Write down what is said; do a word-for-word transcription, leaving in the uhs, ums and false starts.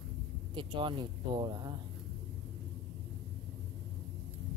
Cái cho nhiều tổ là ha.